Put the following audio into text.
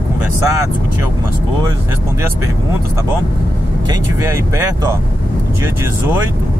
Conversar, discutir algumas coisas, responder as perguntas, tá bom? Quem tiver aí perto, ó, dia 18.